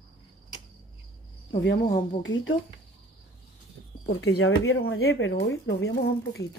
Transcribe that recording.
Los voy a mojar un poquito, porque ya bebieron ayer, pero hoy los voy a mojar un poquito.